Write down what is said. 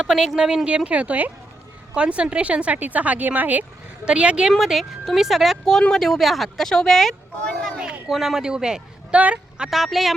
आपण एक नवीन गेम खेळतोय, कॉन्सन्ट्रेशनसाठीचा हा गेम आहे. तर या गेममध्ये तुम्ही सगळ्या कोनमध्ये उभे आहात. कशा उभ्या आहेत? कोणामध्ये उभे आहे. तर आता आपल्या या